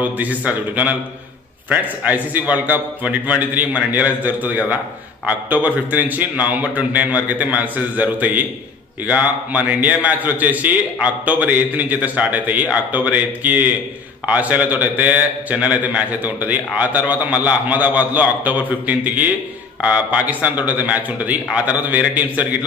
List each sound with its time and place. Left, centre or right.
0.0 s a man's voice: centre